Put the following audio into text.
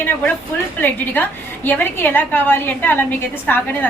అయినా కూడా full fledged గా ఎవరికి ఎలా కావాలి అంటే అలా మీకైతే స్టాక్ అనేది.